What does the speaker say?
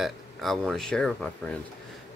I want to share with my friends.